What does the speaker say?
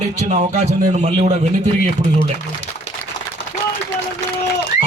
ఇచ్చిన అవకాశం నేను మళ్ళీ కూడా వెనుతిరిగి ఎప్పుడు చూడలే.